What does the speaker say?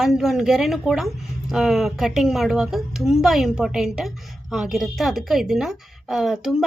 ಒಂದು ಗೆರೆನೂ ಕೂಡ ಕಟ್ಟಿಂಗ್ ಮಾಡುವಾಗ ತುಂಬ ಇಂಪಾರ್ಟೆಂಟ್ ಆಗಿರುತ್ತೆ. ಅದಕ್ಕೆ ಇದನ್ನು ತುಂಬ.